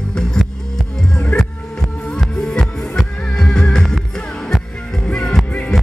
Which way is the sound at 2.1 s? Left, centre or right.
Centre.